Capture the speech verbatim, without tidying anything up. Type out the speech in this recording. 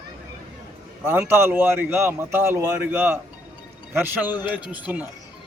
ప్రాంతాల వారీగా, మతాల వారీగా ఘర్షణలే చూస్తున్నారు.